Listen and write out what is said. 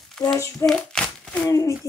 Là, je fais une vidéo.